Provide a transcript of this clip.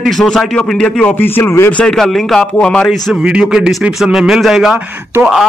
Society of India की official website का link आपको हमारे इस वीडियो के डिस्क्रिप्शन में मिल जाएगा। तो।